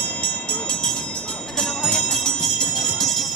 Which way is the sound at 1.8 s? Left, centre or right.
Left.